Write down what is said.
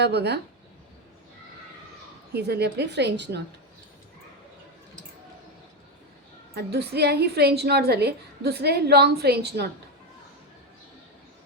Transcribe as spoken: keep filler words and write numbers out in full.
बघा, ही झाली आपली फ्रेंच not. दुसरी आहे ही फ्रेंच not झाली, दुसरी आहे long French not.